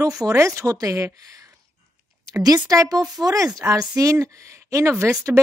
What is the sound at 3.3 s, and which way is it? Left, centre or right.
Speech, right.